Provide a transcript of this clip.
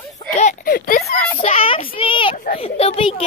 This is actually the beginning.